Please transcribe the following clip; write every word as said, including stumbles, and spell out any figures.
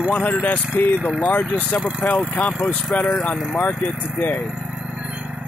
one hundred S P, the largest self-propelled compost spreader on the market today.